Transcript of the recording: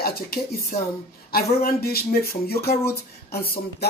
Attiéké is Ivorian dish made from yucca root and some